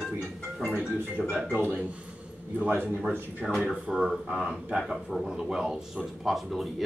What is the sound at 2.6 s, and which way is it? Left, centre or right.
Speech, right.